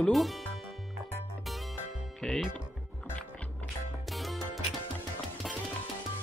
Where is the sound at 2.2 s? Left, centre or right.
Centre.